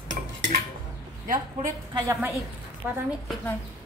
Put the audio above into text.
เดี๋ยวครูฤทธิ์ขยับมาอีกมาทางนี้อีกหน่อย